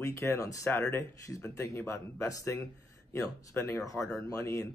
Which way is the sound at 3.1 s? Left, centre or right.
Left.